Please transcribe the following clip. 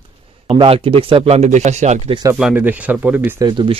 আমরা আর্কিটেকচার প্ল্যানটি দেখে আসি। আর্কিটেকচার প্ল্যানটি দেখে আসার পরে বিস্তারিত বিষয়।